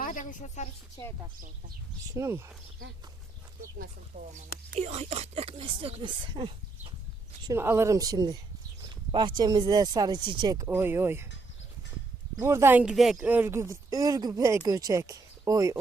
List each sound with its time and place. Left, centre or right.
0.0 s a sound: left
2.1 s speech: centre
4.1 s speech: right; by 11.3 s centre
12.4 s speech: centre